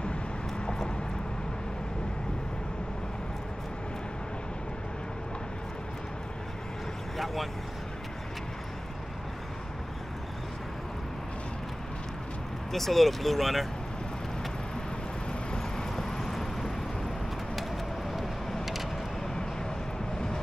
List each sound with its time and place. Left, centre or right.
0.7 s vehicle: left
12.7 s speech: centre
15.5 s vehicle: centre
18.1 s vehicle: centre